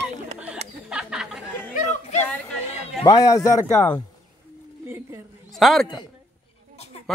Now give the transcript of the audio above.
Vaya, Zarca. Zarca.